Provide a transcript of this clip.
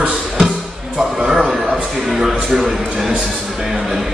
As you talked about earlier, upstate New York is really the genesis of the band, and